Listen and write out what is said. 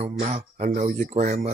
Mouth. I know your grandma.